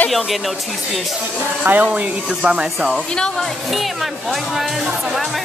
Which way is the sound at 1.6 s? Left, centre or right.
Right.